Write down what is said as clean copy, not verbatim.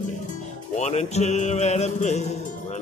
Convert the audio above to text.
1 and 2, red and blue.